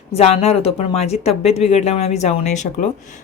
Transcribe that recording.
जाणार होतो, पण माझी तब्येत बिघडल्यामुळे आम्ही जाऊ नाही शकलो.